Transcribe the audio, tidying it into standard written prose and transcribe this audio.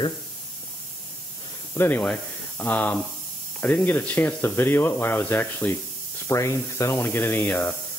But anyway, I didn't get a chance to video it while I was actually spraying because I don't want to get any